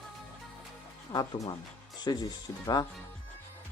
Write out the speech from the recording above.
A tu mamy 32.